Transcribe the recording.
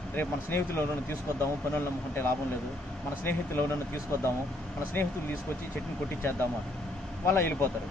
రేపు మన స్నేహితులు ఎవరైనా తీసుకొద్దాము, పనులు నమ్ముకుంటే లాభం లేదు, మన స్నేహితులు ఎవరైనా తీసుకొద్దాము, మన స్నేహితులు తీసుకొచ్చి చెట్టుని కొట్టించేద్దాము అని వాళ్ళు వెళ్ళిపోతారు.